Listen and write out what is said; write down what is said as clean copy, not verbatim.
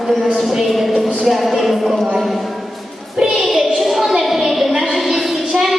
До нас прийде тут святий Миколай. Прийде, чому не прийде? Наші дітки.